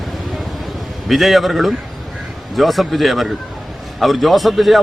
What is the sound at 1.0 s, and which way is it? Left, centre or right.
A man's voice, centre.